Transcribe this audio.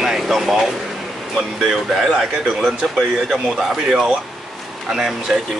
Này toàn bộ mình đều để lại cái đường link Shopee ở trong mô tả video á, anh em sẽ chịu.